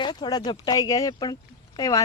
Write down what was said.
થોડા ઝપટાઈ ગયા છે, પણ કંઈ વાંધો.